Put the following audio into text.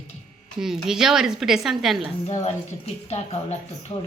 ही ज्वारीचं पीठ आहे, सांग त्यांना. आणि ज्वारीचं पीठ टाकावं लागतं थोडं.